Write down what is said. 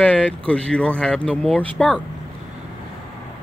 Bad because you don't have no more spark.